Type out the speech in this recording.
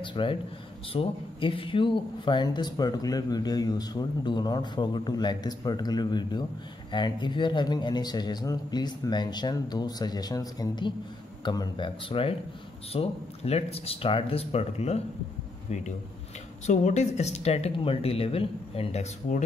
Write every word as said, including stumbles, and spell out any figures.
Right? So if you find this particular video useful, do not forget to like this particular video, and if you are having any suggestions, please mention those suggestions in the comment box, right? So let's start this particular video. So what is static multi-level index? What